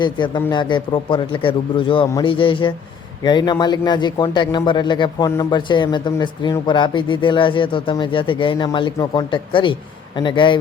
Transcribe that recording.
ત્યાં તમને આ ગાય પ્રોપર એટલે કે રૂબરૂ જોવા મળી જાય છે. ગાયના માલિકના જે કોન્ટેક્ટ નંબર એટલે કે ફોન નંબર છે એ મેં તમને સ્ક્રીન ઉપર આપી દીધેલા છે, તો તમે ત્યાંથી ગાયના માલિકનો કોન્ટેક્ટ કરી અને ગાય.